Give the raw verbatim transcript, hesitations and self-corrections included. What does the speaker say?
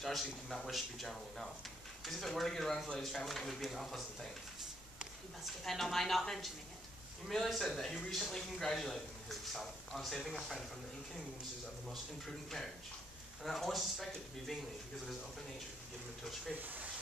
Darcy did not wish to be generally known, because if it were to get around to the lady's family, it would be an unpleasant thing. You must depend on my not mentioning it. He merely said that he recently congratulated himself on saving a friend from the inconveniences of the most imprudent marriage, and I only suspect it to be Bingley, because of his open nature, could get him into a scrape.